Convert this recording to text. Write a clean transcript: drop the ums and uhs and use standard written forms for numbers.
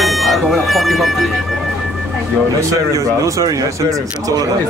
I'm gonna fuck him up today. Yo, no swearing, bro. No swearing, yeah. No swearing.